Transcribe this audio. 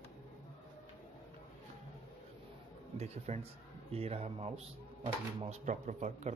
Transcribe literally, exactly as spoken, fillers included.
देखिए फ्रेंड्स, ये रहा माउस और ये mouse proper work कर।